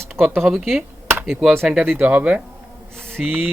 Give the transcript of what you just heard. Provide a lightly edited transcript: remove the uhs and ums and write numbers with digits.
করতে হবে কি, ইকুয়াল সাইনটা দিতে হবে, সি।